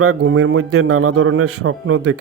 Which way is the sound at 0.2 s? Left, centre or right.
Right.